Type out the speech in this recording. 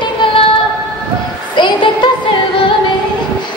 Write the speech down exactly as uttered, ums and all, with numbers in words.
சேர்ந்துட்டா செல்வமே.